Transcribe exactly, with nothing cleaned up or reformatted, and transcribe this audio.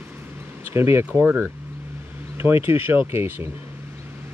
It's gonna be a quarter, twenty-two shell casing.